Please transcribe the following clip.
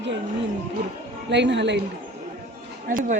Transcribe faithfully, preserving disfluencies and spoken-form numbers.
ಮೀನು ಪೂರ line line ಅದು.